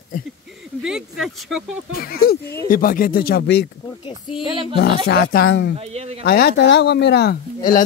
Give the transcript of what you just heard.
Vic se echó. ¿Y para qué te echas Vic? Porque sí. No seas tan... Allá está el agua, mira.